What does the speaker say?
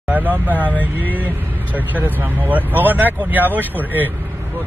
سلام به همگی، چاکرتونم، مبارک. آقا نکن، یواش برو.